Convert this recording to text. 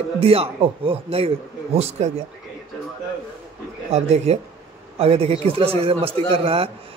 दिया, ओहो नहीं, होश कर गया। अब देखिए, अब ये देखिए किस तरह से मस्ती कर रहा है।